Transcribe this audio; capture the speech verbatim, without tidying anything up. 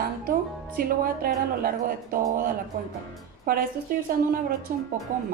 Tanto, sí lo voy a traer a lo largo de toda la cuenca. Para esto estoy usando una brocha un poco más.